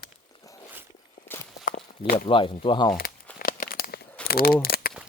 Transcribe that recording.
เรียบร้อยของตัวเฮา โอ้